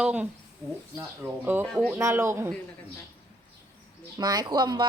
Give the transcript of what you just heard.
งค์ อุณรงค์ โอ้ อุณรงค์ หมายความว่า